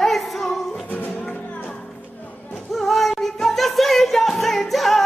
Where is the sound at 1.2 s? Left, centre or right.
Left.